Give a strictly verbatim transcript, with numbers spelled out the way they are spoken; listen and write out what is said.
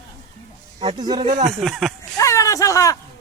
একটু জোরে দিলে আছে। এই বেটা শালা।